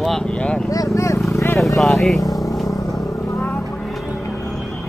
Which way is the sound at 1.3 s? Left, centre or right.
Left.